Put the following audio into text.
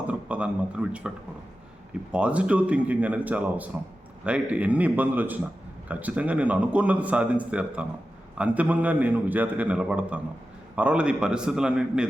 దృక్పథాన్ని మాత్రం విడిచిపెట్టకూడదు. ఈ పాజిటివ్ థింకింగ్ అనేది చాలా అవసరం. రైట్, ఎన్ని ఇబ్బందులు వచ్చినా ఖచ్చితంగా నేను అనుకున్నది సాధించి తీరుతాను, అంతిమంగా నేను విజేతగా నిలబడతాను, పర్వాలేదు, ఈ పరిస్థితులన్నింటినీ.